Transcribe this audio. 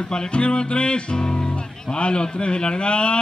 Palenquero el 3. Palo 3 de largada.